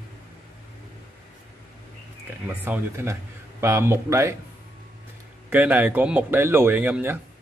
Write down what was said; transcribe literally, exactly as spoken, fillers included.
Cạnh mặt sau như thế này. Và một đáy. Cây này có một đáy lồi anh em nhé.